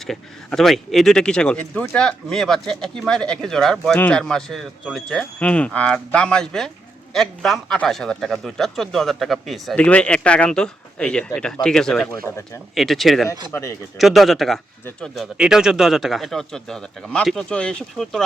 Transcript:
আচ্ছা ভাই, এই দুইটা কি ছাগল? এই দুইটা মেয়ে বাচ্চা, একই মায়ের একই জোড়ার, বয়স 4 মাসের চলেছে। আর দাম আসবে একদম 28,000 টাকা, দুইটা 14,000 টাকা পিস। দেখি ভাই, একটা আগান্ত, এই যে এটা ঠিক আছে ভাই, দেখেন, এটা ছেড়ে দেন। একেবারে 14,000 টাকা। যে 14,000। এটাও 14,000 টাকা। এটাও 14,000 টাকা মাত্র। এইসব 17।